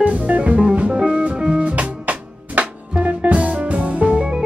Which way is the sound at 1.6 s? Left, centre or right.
Right.